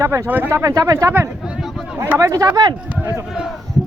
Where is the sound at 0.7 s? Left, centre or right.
Right.